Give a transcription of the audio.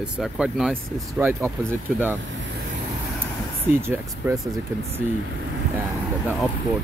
It's quite nice. It's right opposite to the CJ Express, as you can see, and the Off-Road.